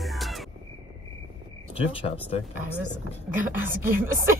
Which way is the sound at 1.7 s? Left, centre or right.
Left.